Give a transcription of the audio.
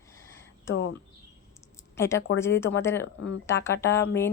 তো এটা করে যদি তোমাদের টাকাটা মেন।